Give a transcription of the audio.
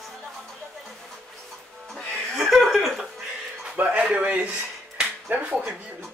But anyways, let me fucking mute this.